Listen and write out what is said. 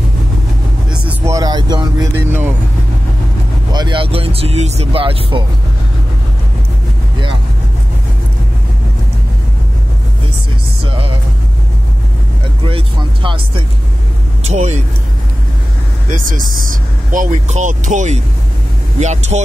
This is what I don't really know what they are going to use the barge for. Yeah. This is a great, fantastic towing. This is what we call towing. We are towing.